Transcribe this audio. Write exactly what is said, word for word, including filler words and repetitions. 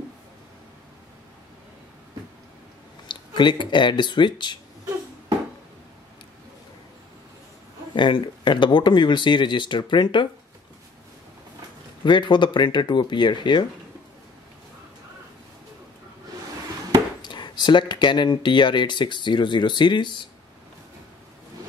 Click Add Switch, and at the bottom you will see Register Printer. Wait for the printer to appear here. Select Canon T R eight six zero zero series.